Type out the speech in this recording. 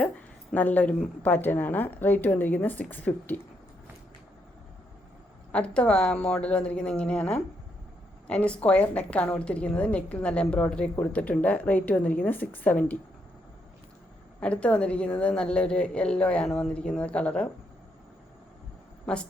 നല്ലൊരു പാറ്റേൺ ആണ്. റേറ്റ് വന്നിരിക്കുന്നത് 650. അടുത്ത മോഡൽ വന്നിരിക്കുന്നത് ഇങ്ങനെയാണ്. അതിന് സ്ക്വയർ നെക്കാണ് കൊടുത്തിരിക്കുന്നത്. നെക്കിൽ നല്ല എംബ്രോയ്ഡറി കൊടുത്തിട്ടുണ്ട്. റേറ്റ് വന്നിരിക്കുന്നത് 670. അടുത്ത് വന്നിരിക്കുന്നത് നല്ലൊരു യെല്ലോയാണ് വന്നിരിക്കുന്നത് കളറ്.